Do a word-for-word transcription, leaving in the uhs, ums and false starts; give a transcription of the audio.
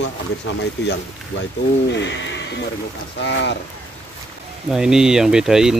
Hampir sama itu yang dua itu, itu merino kasar. Nah, ini yang bedain.